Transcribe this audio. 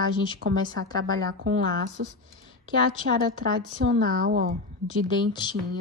A gente começar a trabalhar com laços, que é a tiara tradicional, ó, de dentinho.